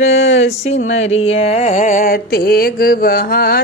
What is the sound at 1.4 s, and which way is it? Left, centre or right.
Mantra, left.